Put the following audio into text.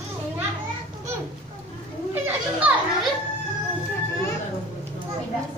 Enak. Enak sekali.